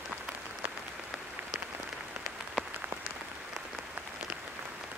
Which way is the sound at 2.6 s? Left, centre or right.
Centre.